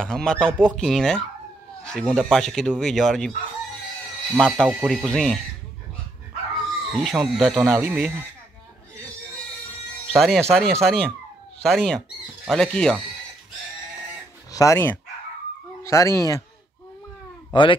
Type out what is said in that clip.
Vamos matar um porquinho, né? Segunda parte aqui do vídeo, é hora de matar o curicuzinho. Ixi, vamos detonar ali mesmo. Sarinha, Sarinha, Sarinha. Sarinha, olha aqui, ó. Sarinha. Sarinha. Olha.